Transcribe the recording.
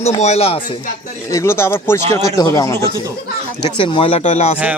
কিন্তু ময়লা আছে, এগুলো তো আবার পরিষ্কার করতে হবে আমাদেরকে। দেখছেন ময়লা টয়লা আছে।